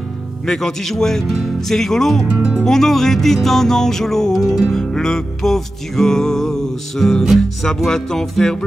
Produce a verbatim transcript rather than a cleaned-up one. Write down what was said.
Mais quand il jouait, c'est rigolo, on aurait dit un angelot. Le pauvre petit gosse, sa boîte en fer blanc.